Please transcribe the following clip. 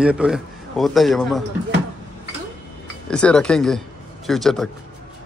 ये तो होता ही है मम्मा, इसे रखेंगे फ्यूचर तक।